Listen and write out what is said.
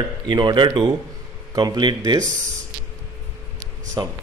In order to complete this sum.